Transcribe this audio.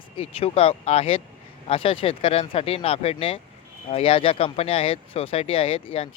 इच्छुक आहेत अशा शेतकऱ्यांसाठी नाफेडने या ज्या कंपन्या आहेत, सोसायटी आहेत, यांची.